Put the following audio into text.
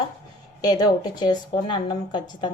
ఏదో ఒకటి చేసుకొని అన్నం ఖచ్చితంగా.